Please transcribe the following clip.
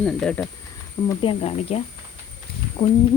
കേട്ടോ. മുട്ടി ഞാൻ കാണിക്കാം. കുഞ്ഞ്.